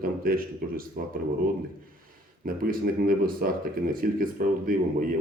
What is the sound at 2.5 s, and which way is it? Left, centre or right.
Speech, right.